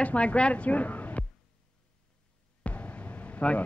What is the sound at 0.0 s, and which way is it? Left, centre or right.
Speech, left.